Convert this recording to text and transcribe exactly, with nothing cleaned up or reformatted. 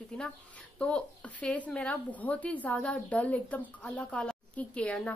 थी ना, तो फेस मेरा बहुत ही ज्यादा डल, एकदम काला काला की केयर ना।